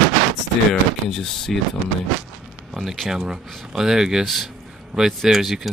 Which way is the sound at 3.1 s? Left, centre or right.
Centre.